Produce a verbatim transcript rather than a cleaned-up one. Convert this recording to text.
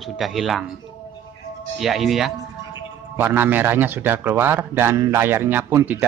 Sudah hilang. Ya, ini ya. Warna merahnya sudah keluar dan layarnya pun tidak.